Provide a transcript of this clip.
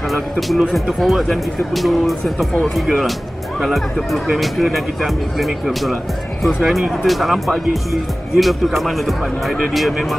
Kalau kita perlu center forward dan kita perlu center forward figure lah. Kalau kita perlu playmaker dan kita ambil playmaker, betul lah. So sekarang ni kita tak nampak lagi actually Delove tu kat mana tempatnya. Either dia memang